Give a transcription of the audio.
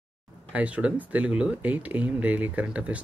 Hi students, తెలుగులో 8 AM daily current affairs.